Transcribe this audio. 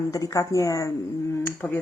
Delikatnie, powiedzmy,